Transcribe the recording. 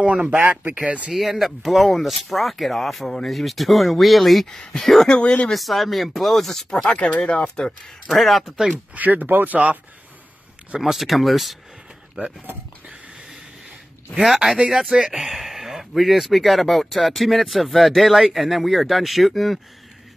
Him back because he ended up blowing the sprocket off of him as he was doing a wheelie beside me and blows the sprocket right off the thing, sheared the bolts off. So it must have come loose. But yeah, I think that's it. We got about 2 minutes of daylight and then we are done shooting.